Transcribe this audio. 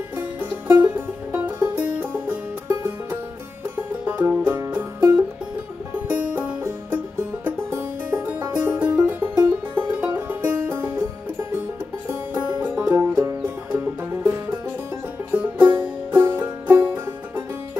(no speech)